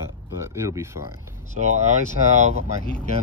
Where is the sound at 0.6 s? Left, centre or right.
Centre.